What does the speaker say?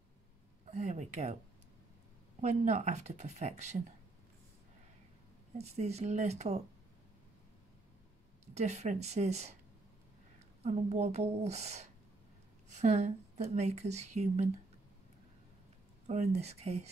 There we go. We're not after perfection. It's these little differences and wobbles that make us human, or in this case,